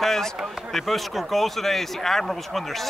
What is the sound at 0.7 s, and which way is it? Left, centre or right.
Speech, centre.